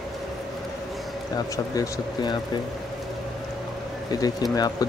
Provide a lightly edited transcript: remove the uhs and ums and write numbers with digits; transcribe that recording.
आप सब देख सकते हैं यहाँ पे। ये देखिए मैं आपको।